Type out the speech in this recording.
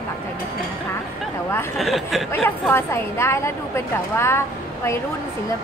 ำบากใจนิดนึงนะคะ แต่ว่า ก็ยังพอใส่ได้แล้วดูเป็นแบบว่าวัยรุ่นศิล